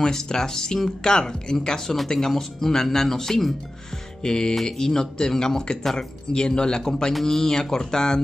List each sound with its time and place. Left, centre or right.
0.0 s speech: centre